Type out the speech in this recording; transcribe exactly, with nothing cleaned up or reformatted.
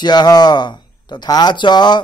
तथा च।